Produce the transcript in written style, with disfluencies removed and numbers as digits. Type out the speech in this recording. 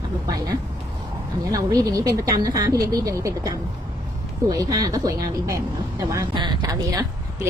พับลงไปนะ อันนี้เรารีดอย่างนี้เป็นประจำนะคะ พี่เล็กรีดอย่างนี้เป็นประจำ สวยค่ะ ก็สวยงามอีกแบบเนาะแต่ว่าค่ะเช้านี้นะพี่เล็ก